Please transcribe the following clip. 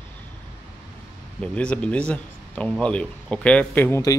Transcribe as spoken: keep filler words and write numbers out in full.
Beleza, beleza? Então valeu. Qualquer pergunta aí.